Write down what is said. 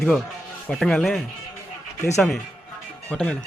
ఇదిగో కొట్టంగానే తేసామి కొట్టంగానే.